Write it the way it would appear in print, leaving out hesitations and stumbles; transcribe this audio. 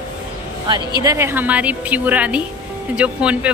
और इधर है हमारी प्यूरानी जो फ़ोन पे।